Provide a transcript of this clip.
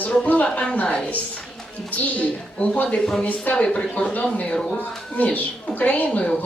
Зробила аналіз дії угоди про місцевий прикордонний рух між Україною.